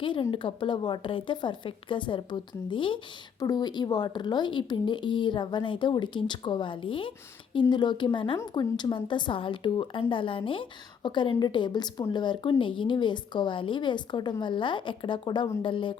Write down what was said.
2 కప్పుల వాటర్ అయితే పర్ఫెక్ట్గా సరిపోతుంది. ఇప్పుడు ఈ వాటర్లో ఈ రవ్వనైతే ఉడికించుకోవాలి. ఇందులోకి మనం కొంచెం అంత సాల్టు అండ్ అలానే ఒక 2 టేబుల్ స్పూన్ల వరకు నెయ్యిని వేసుకోవాలి. వేసుకోవడం వల్ల ఎక్కడ కూడా ఉండలు.